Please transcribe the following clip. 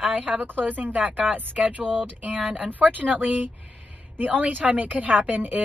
I have a closing that got scheduled, and unfortunately, the only time it could happen